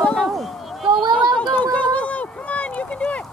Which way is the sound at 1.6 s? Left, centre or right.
Left.